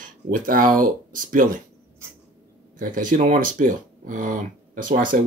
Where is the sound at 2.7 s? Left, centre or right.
Right.